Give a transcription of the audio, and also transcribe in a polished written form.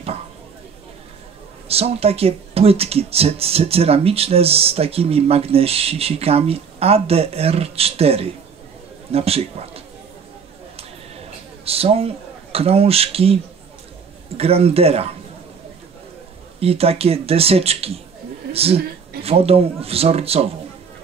Są takie płytki ceramiczne z takimi magnesikami ADR4 na przykład. Są krążki Grandera i takie deseczki z wodą wzorcową.